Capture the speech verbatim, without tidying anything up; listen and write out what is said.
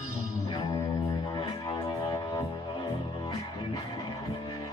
(no speech)